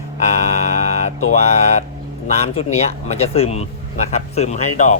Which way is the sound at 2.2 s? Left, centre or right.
Left.